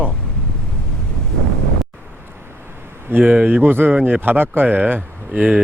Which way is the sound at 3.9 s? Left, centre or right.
Right.